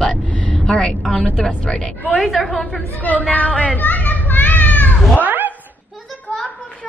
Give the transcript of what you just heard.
But all right, on with the rest of our day. Boys are home from school now and... What? There's a cockroach.